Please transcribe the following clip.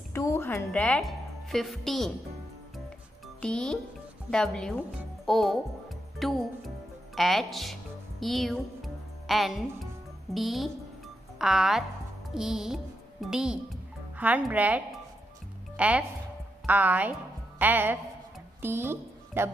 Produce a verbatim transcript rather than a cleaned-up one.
Two hundred fifteen. T W O two H U N D R E D hundred F I F T.